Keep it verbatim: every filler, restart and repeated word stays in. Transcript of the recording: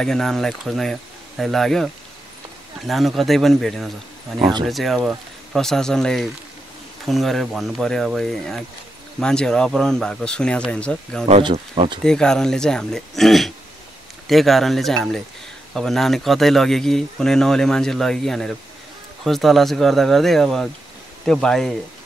लाग्यो, नानुलाई खोज्नलाई लाग्यो, नानु कतै पनि भेटेन सर। अनि हामीले चाहिँ अब प्रशासनलाई फोन गरेर भन्नु पर्यो, अब यहाँ मान्छेहरू अपहरण भएको सुनेको छैन सर गाउँतिर। त्यही कारणले चाहिँ हामीले त्यही कारणले चाहिँ हामीले अब नानी कतै लग्यो कि कुनै नौले मान्छे लग्यो कि भनेर खोज तलास गर्दा गर्दै अब त्यो भाइ।